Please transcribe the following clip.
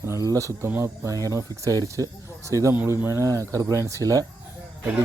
நல்லா சுத்தமாக பயங்கரமாக ஃபிக்ஸ் ஆயிருச்சு. ஸோ இதுதான் முழுமையான கருப்பராயன் சிலை. எப்படி.